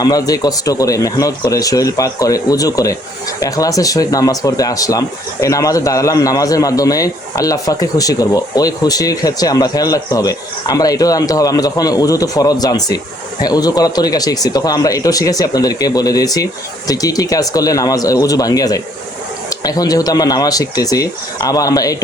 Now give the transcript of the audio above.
আমরা যে কষ্ট করে মেহনত করে শরীর পাক করে উজু করে এখলাসের সহিত নামাজ পড়তে আসলাম, এই নামাজে দাঁড়ালাম, নামাজের মাধ্যমে আল্লাহ পাককে খুশি করব। ওই খুশির ক্ষেত্রে আমরা খেয়াল রাখতে হবে, আমরা এটাও জানতে হবে, আমরা যখন উজু তো ফরজ জানছি, হ্যাঁ উজু করার তরিকা শিখছি, তখন আমরা এটাও শিখেছি, আপনাদেরকে বলে দিয়েছি যে কী কী কাজ করলে নামাজ উজু ভাঙ্গিয়া যায়। এখন যেহেতু আমরা নামাজ শিখতেছি, আবার আমরা।